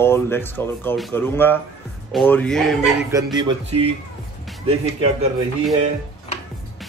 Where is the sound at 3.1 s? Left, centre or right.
Centre.